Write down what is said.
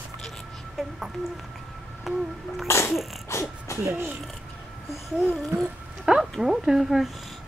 Oh, rolled over.